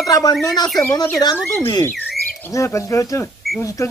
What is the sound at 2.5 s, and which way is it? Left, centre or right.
Speech, left.